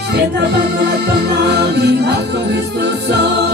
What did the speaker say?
Święta Panno nad Pannami, Matko Chrystusowa.